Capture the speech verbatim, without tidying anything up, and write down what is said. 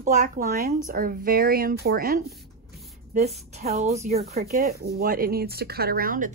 Black lines are very important. This tells your Cricut what it needs to cut around. It's